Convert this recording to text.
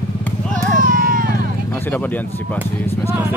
Masih dapat diantisipasi. Smash.